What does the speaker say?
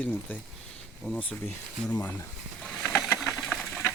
Та й воно собі нормально.